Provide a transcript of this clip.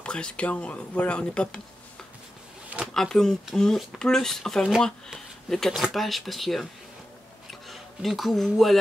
Presque, hein, voilà, on n'est pas un peu plus, enfin moins de 400 pages parce que du coup voilà.